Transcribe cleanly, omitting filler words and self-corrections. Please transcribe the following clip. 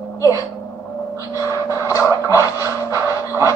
Yeah. Tell me, come on. Come on.